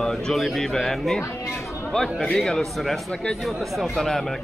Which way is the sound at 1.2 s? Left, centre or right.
Left.